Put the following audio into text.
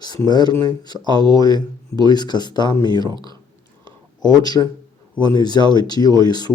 Смирни з алої близько 100 мірок. Отже, вони взяли тіло Ісуса.